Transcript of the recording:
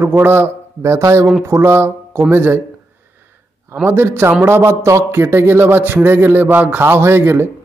গোড়া ব্যথা এবং ফোলা কমে যায়। আমাদের চামড়া বা ত্বক কেটে গেলে বা ছিঁড়ে গেলে বা ঘা হয়ে গেলে।